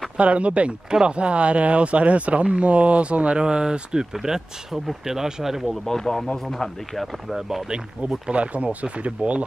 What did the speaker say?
Her er det noen benker, da. Og så er det strand og sånn der stupebrett. Og borti der så er det volleyballbane og sånn handicap-bading. Og bortpå der kan du også fyre bål, da.